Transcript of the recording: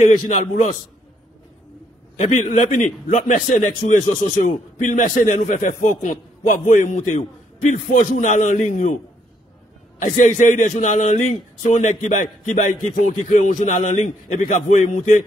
Reginald Boulos. Epi lè fini, lòt mèsenè k sou rezo sosyo yo, pil mèsenè nou fè fè fo kont pou ap voye moute yo. Pil fo jounal an liy yo. Seri de jounal an liy, se yon nèg ki bay, ki bay, ki fon, ki kreye yon jounal an liy, epi k ap voye moute.